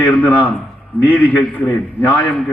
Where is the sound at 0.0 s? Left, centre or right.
Left.